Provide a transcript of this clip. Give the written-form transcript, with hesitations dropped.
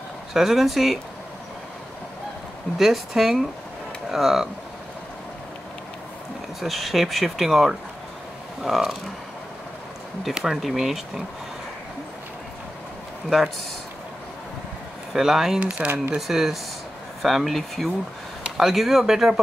So as you can see, this thing is a shape shifting or different image thing. That's Felynes, and this is Family Feud. I'll give you a better